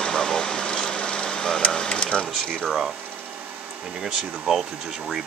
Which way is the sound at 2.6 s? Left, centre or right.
Centre.